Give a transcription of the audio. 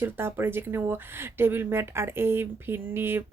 তারপরে যেখানে ও table mat আর এই ফিরনি।